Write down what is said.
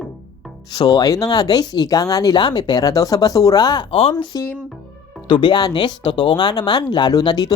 So ayun na nga guys, ika nga nila may pera daw sa basura. Omsim! To be honest, totoo nga naman, lalo na dito.